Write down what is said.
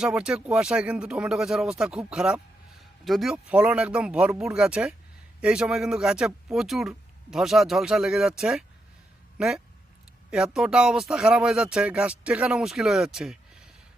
পড়ছে, কুয়াশায় কিন্তু টমেটো গাছের অবস্থা খুব খারাপ। যদিও ফলন একদম ভরপুর গাছে, এই সময় কিন্তু গাছে প্রচুর ধসা ঝলসা লেগে যাচ্ছে, মানে এতটা অবস্থা খারাপ হয়ে যাচ্ছে, গাছ টেকানো মুশকিল হয়ে যাচ্ছে।